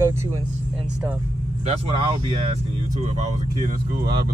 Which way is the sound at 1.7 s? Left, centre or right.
Centre.